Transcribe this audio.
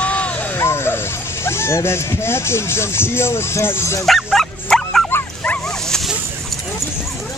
And then Pat and Gentile, if Pat and Gentile.